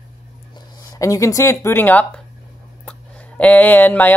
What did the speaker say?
And you can see it booting up. And my